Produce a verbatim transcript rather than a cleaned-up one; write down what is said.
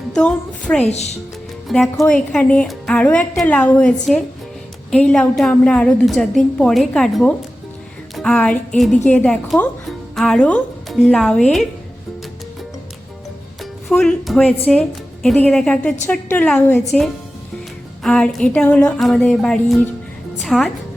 একদম ফ্রেশ। দেখো, এখানে আরও একটা লাউ হয়েছে। এই লাউটা আমরা আরও দু চার দিন পরে কাটবো। আর এদিকে দেখো, আরও লাউয়ের ফুল হয়েছে। এদিকে দেখো, একটা ছোট্ট লাউ হয়েছে। আর এটা হলো আমাদের বাড়ির ছাদ।